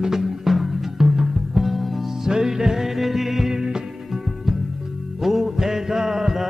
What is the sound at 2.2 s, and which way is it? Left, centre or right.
Music, centre.